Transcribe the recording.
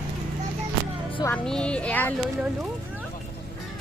চ' আমি এয়া লৈ ল'লোঁ।